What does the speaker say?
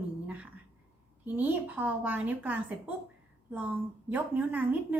นี้นะคะ ทีนี้พอวางนิ้วกลางเสร็จปุ๊บ ลองยกนิ้วนางนิดนึง